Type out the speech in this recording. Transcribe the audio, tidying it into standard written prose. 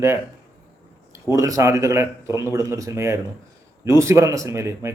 കൂടുതൽ സാധ്യതകളെ തുറന്നുവിടുന്നൊരു സിനിമയായിരുന്നു ലൂസിഫർ എന്ന സിനിമയിൽ.